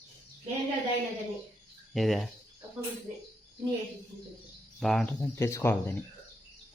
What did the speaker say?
ఏదే? బాగుంటుందని తెచ్చుకోవాలి దాన్ని.